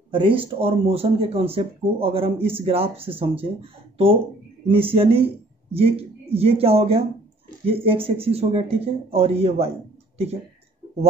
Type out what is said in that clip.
Rest और motion के concept को अगर हम इस ग्राफ से समझें तो इनिशियली ये क्या हो गया, ये एक्स एक्सिस हो गया, ठीक है, और ये वाई, ठीक है।